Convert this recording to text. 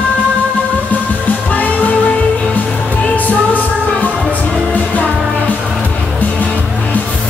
喂喂喂，你说什么我不知道。